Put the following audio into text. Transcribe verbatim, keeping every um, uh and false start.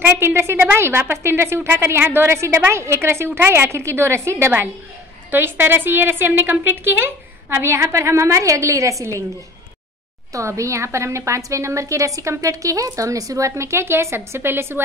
उठाई, तीन रस्सी दबाई, वापस तीन रस्सी उठाकर यहाँ दो रस्सी दबाई, एक रस्सी उठाई, आखिर की दो रस्सी दबा ली। तो इस तरह से ये रस्सी हमने कंप्लीट की है। अब यहाँ पर हम हमारी अगली रस्सी लेंगे। तो अभी यहाँ पर हमने पांचवें नंबर की रस्सी कंप्लीट की है। तो हमने शुरुआत में क्या किया है, सबसे पहले शुरुआत।